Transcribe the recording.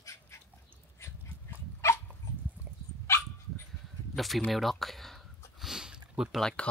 The female dog with black.